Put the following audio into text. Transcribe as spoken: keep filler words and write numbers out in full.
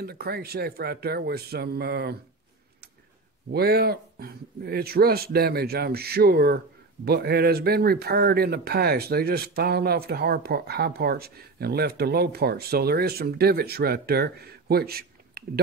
In the crankshaft right there with some, uh, well, it's rust damage, I'm sure, but it has been repaired in the past. They just filed off the hard part, high parts and left the low parts. So there is some divots right there, which